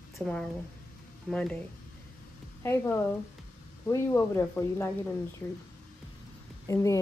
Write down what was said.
Tomorrow, Monday. Hey, Polo, what are you over there for? You're not getting the tree. And then